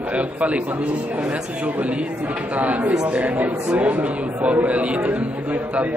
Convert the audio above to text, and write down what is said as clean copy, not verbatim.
É o que eu falei, quando começa o jogo ali, tudo que tá externo some, o foco é ali, todo mundo tá.